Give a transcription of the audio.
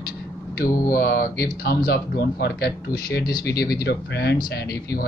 To give thumbs up, don't forget to share this video with your friends, and if you